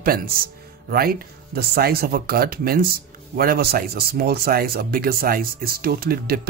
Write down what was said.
Depends, right? The size of a cut means whatever size, a small size, a bigger size, is totally depends.